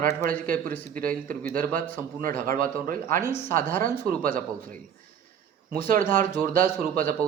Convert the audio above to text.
मराठवाड्याची काय परिस्थिती राहील? तर विदर्भात संपूर्ण ढगाळ वातावरण राहील आणि साधारण स्वरूपाचा पाऊस राहील. मुसळधार जोरदार स्वरूपाचा पाऊस.